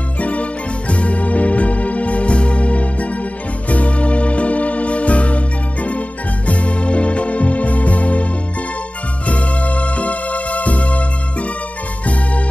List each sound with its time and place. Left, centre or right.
0.2 s organ: left
3.6 s music: left